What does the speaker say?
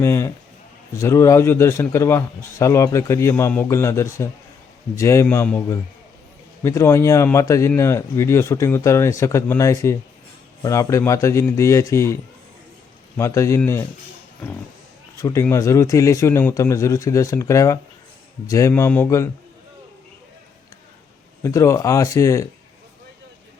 તમે જરૂર આવજો દર્શન કરવા. ચાલો આપણે કરીએ મા મોગલના દર્શન. જય મા મોગલ. મિત્રો, અહીંયા માતાજીના વિડીયો શૂટિંગ ઉતારવાની સખત મનાય છે, પણ આપણે માતાજીની દયાથી માતાજીને શૂટિંગમાં જરૂરથી લઈશું ને હું તમને જરૂરથી દર્શન કરાવ્યા. જય મા મોગલ. મિત્રો, આ છે.